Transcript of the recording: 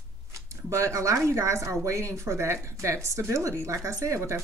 But a lot of you guys are waiting for that stability. Like I said, with that